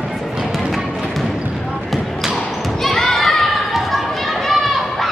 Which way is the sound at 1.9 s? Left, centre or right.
Centre.